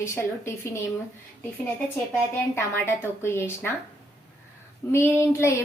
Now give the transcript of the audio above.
Special tiffin అయితే chapati and టమాటా తొక్కు చేసిన. మీ ఇంట్లో.